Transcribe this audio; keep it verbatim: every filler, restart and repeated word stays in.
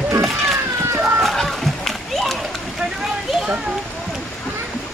Turn around.